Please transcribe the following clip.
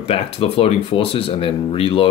Back to the floating forces and then reload.